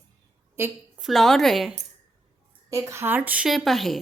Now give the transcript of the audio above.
एक फ्लॉवर आहे, एक हार्ट शेप आहे.